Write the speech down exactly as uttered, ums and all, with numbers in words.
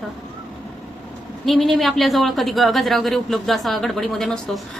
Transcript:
नेहमी नेहमी आपल्या जवळ कधी ग- गजरा वगैरे उपलब्ध असा गडबडीमध्ये नसतो.